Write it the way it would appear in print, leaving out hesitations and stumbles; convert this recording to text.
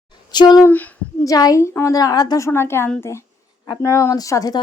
চলুন যাই আমাদের আরাধ্যা সোনাকে আনতে, আপনারাও আমাদের সাথে।